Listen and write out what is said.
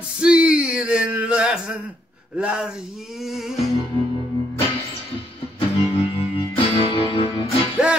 See the last year.